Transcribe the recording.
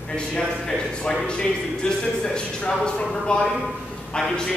And she has to catch it. So I can change the distance that she travels from her body. I can change